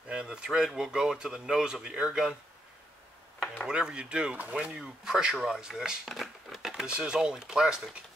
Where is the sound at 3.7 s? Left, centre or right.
Centre.